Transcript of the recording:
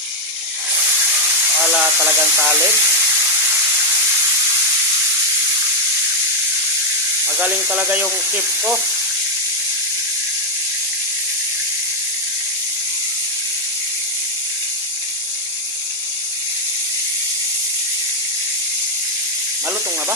Wala talagang talent. Magaling talaga yung chef ko. Malutong na ba?